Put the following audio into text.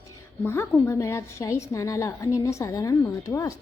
महाकुंभमेळ्यात शाही स्नानाला अनन्यसाधारण महत्त्व असते.